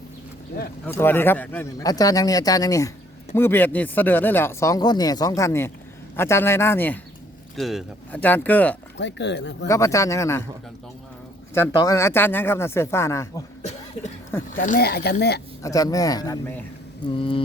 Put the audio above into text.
สวัสดีครับ อาจารย์อย่างนี้อาจารย์อย่างนี้มือเบียดนี่เสด็จได้แล้วสองคนเนี่ยสองท่านนี่อาจารย์อะไรนะนี่ เกอครับ อาจารย์เกอร์ ค่อยเกิดนะ กับอาจารย์อย่างนั้นนะ อาจารย์ตองอาจารย์ยังครับนะเสื้อฟ้านะ อาจารย์แม่อาจารย์แม่ อาจารย์แม่ อาจารย์แม่ อืม